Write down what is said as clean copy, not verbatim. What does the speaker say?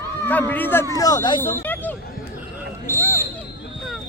딱 밀린다, 밀려. 나이스.